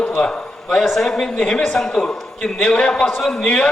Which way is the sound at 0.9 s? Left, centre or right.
Centre.